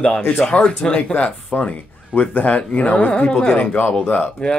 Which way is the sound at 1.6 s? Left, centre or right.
Left.